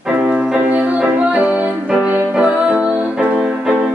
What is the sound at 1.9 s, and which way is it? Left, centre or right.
Music, centre.